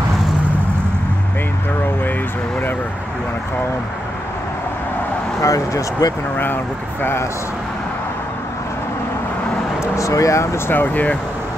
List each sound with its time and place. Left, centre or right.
5.4 s speech: left
6.3 s speech: left
9.9 s speech: left